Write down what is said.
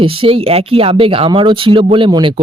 সেই একই আবেগ আমারও ছিল বলে মনে।